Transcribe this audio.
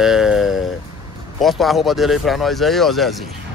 Posta o arroba dele aí pra nós aí, ó, Zezinho.